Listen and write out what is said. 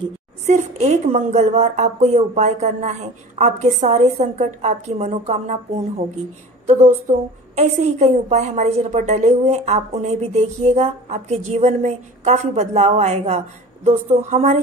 सिर्फ एक मंगलवार आपको ये उपाय करना है, आपके सारे संकट, आपकी मनोकामना पूर्ण होगी। तो दोस्तों, ऐसे ही कई उपाय हमारे चैनल पर डले हुए हैं, आप उन्हें भी देखिएगा, आपके जीवन में काफ़ी बदलाव आएगा। दोस्तों, हमारे